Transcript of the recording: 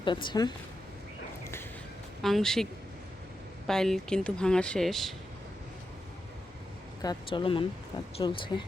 পাচ্ছেন আংশিক পাইল কিন্তু ভাঙা শেষ, কাজ চলমান, কাজ চলছে।